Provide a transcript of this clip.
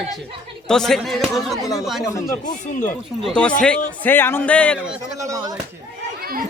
তো সেই আনন্দে।